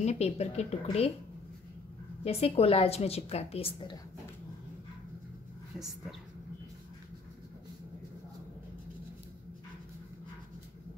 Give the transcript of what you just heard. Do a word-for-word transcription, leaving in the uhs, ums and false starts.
हमने पेपर के टुकड़े जैसे कोलाज में चिपकाते इस तरह, इस तरह।